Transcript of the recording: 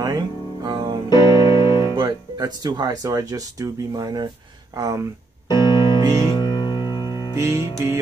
But that's too high, so I just do B minor. B, B, B.